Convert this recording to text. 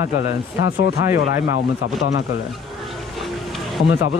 那个人，他说他有来买，我们找不到那个人，我们找不到。